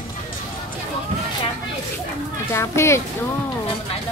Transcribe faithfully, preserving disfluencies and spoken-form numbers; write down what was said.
ចាភាជអូ។